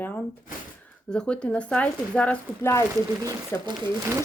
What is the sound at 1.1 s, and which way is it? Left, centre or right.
Speech, centre.